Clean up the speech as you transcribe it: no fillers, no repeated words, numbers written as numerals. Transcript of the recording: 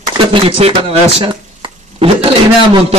Köszönjük szépen a verset! Ugye az elején elmondtam,